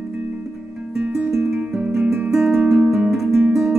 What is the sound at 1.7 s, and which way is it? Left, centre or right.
Music, centre.